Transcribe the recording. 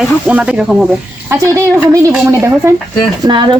হোক, ওনাদের এরকম হবে। আচ্ছা, এটা এরকমই নিবো মানে দেখো না আরো।